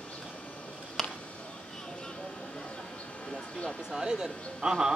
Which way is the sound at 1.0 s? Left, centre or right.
Centre.